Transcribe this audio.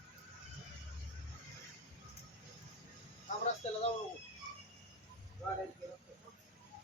थांब, रस्त्याला जाऊ नको. गाड्या.